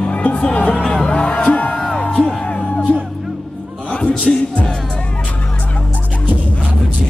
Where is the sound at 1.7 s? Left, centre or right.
Centre.